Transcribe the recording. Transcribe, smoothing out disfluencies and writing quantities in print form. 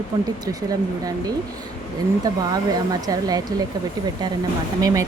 పొంటి త్రిశూలం చూడండి ఎంత బాగా అమర్చారో, లైట్లు లెక్క పెట్టి పెట్టారన్నమాట. మేమైతే.